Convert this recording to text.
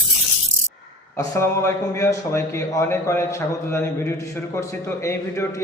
আসসালামু আলাইকুম ভিউয়ার, সবাইকে অনেক অনেক স্বাগত জানিয়ে ভিডিওটি শুরু করছি। তো এই ভিডিওটি